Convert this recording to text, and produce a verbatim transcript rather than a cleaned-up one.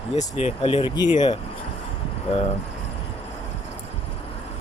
Если аллергия, э,